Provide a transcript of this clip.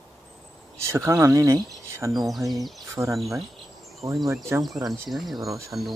सोखांनानै नै सान्दुंआवहाय फोरानबाय, बेखौहाय मोजां फोरानसिगोन एबाराव सान्दुं।